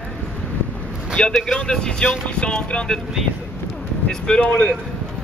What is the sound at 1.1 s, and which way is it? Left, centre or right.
Speech, centre.